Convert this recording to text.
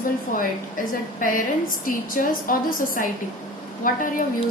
For it? Is it parents, teachers, or the society? What are your views?